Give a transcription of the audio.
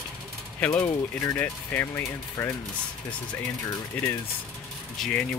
Hello, internet family and friends. This is Andrew. It is January.